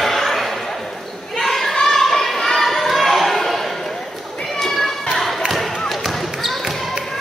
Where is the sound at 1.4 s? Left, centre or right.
Centre.